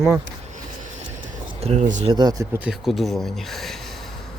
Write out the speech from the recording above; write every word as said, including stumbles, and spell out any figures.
Треба розглядати по тих кодуваннях.